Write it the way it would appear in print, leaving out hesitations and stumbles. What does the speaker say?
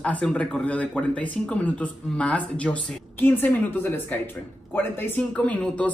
Hace un recorrido de 45 minutos más, yo sé. 15 minutos del Skytrain, 45 minutos